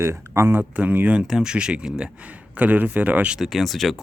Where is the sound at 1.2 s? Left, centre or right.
Centre; by 3.3 s right.